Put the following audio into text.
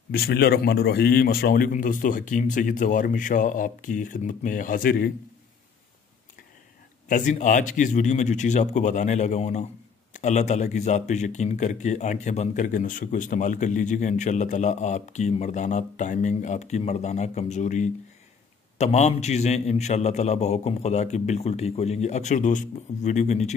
बिस्मिल्लाहिर्रहमानिर्रहीम। अस्सलाम वालेकुम दोस्तों, हकीम सैयद ज़वार शाह आपकी खिदमत में हाज़िर है। नाज़रीन, आज की इस वीडियो में जो चीज़ आपको बताने लगा हूँ ना, अल्लाह ताला की ज़ात पे यकीन करके आंखें बंद करके नुस्खे को इस्तेमाल कर लीजिएगा। इंशाअल्लाह ताला आपकी मर्दाना टाइमिंग, आपकी मर्दाना कमज़ोरी, तमाम चीज़ें इंशाअल्लाह ताला बहुक्म खुदा की बिल्कुल ठीक हो जाएंगी। अक्सर दोस्त वीडियो के नीचे।